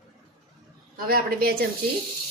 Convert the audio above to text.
હવે આપણે 2 ચમચી.